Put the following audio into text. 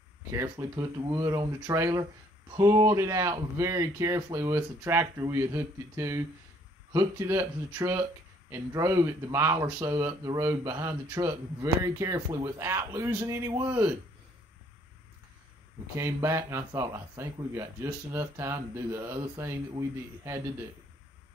Carefully put the wood on the trailer, pulled it out very carefully with the tractor we had hooked it to, hooked it up to the truck, and drove it the mile or so up the road behind the truck very carefully without losing any wood. We came back and I thought, I think we've got just enough time to do the other thing that we had to do.